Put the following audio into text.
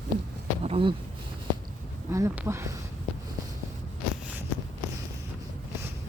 Parang ano pa.